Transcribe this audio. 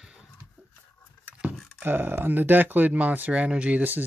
On the deck lid, Monster Energy. This is